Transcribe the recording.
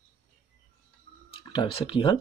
তাৰপিছত কি হ'ল?